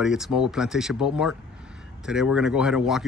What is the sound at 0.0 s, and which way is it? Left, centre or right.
Speech, centre.